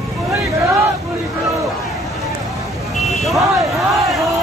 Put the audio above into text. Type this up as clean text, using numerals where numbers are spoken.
पूरी करो, पूरी करो।